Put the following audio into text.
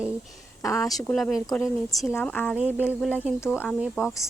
এই আঁশগুলো বের করে নিচ্ছিলাম। আর এই বেলগুলা কিন্তু আমি বক্স।